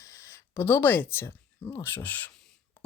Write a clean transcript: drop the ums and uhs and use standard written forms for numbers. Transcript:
Подобається? Ну що ж.